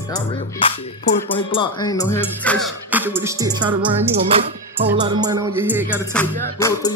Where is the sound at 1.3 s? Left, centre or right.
Centre.